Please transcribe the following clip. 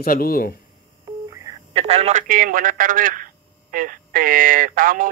Saludo. ¿Qué tal, Martín? Buenas tardes. Estábamos